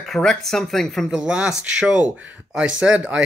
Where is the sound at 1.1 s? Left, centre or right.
Centre.